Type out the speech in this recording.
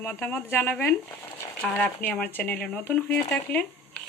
মতামত জানাবেন। আর আপনি আমার চ্যানেলে নতুন হয়ে থাকলে